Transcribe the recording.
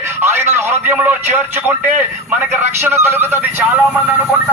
ఆయనను హృదయంలో చేర్చుకుంటే మనకి రక్షణ కలుగుతుంది. చాలా మంది అనుకుంటారు.